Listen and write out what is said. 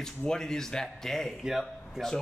It's what it is that day. Yep. So.